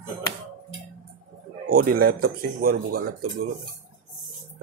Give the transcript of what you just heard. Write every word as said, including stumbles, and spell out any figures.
Oh, di laptop sih, gua harus buka laptop dulu.